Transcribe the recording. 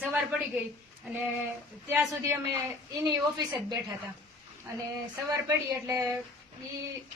સવાર પડી ગઈ અને ત્યાં સુધી અમે એની ઓફિસે જ બેઠા હતા અને સવાર પડી એટલે એ.